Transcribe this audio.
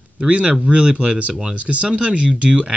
The reason I really play this at 1 is because sometimes you do